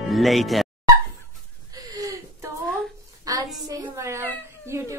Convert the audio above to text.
Later. तो आज से हमारा YouTube।